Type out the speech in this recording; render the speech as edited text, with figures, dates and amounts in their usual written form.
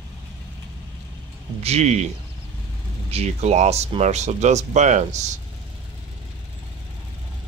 G. G-Class Mercedes-Benz.